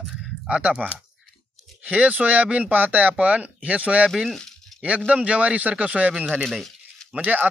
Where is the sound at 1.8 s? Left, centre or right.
Right.